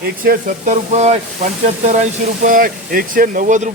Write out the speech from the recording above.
170 रुपये, 75, 80 रुपये, 190 रुपये.